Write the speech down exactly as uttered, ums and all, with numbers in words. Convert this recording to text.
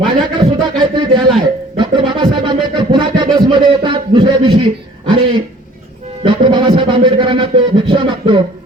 माझ्याकडे सुद्धा काहीतरी द्यायला आहे. डॉक्टर बाबासाहेब आंबेडकर पुन्हा त्या बसमध्ये येतात दुसऱ्या दिवशी आणि डॉक्टर बाबासाहेब आंबेडकरांना तो भिक्षा मागतो.